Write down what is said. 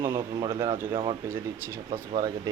নতুন মডেলের। আর যদি আমার পেজে দিচ্ছি শাপলা সোফার আগে।